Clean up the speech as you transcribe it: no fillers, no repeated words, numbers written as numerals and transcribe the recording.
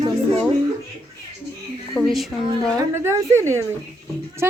নতুন বউ খুবই সুন্দর।